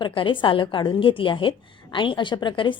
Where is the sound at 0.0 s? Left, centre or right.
Left.